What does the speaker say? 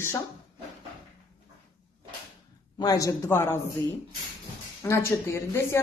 Майже в два рази. На 4 десь я.